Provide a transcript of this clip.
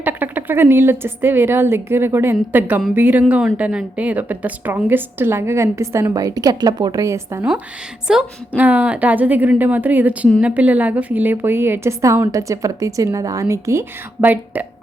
టక్ టక్ టక్ టక్ నీళ్ళు వచ్చేస్తే వేరే వాళ్ళ దగ్గర కూడా ఎంత గంభీరంగా ఉంటానంటే ఏదో పెద్ద స్ట్రాంగెస్ట్ లాగా కనిపిస్తాను బయటికి, అట్లా పోర్ట్రే చేస్తాను. సో రాజా దగ్గర ఉంటే మాత్రం ఏదో చిన్న పిల్లలాగా ఫీల్ అయిపోయి ఏడ్చేస్తూ ఉంటుంది ప్రతి చిన్న దానికి. బట్.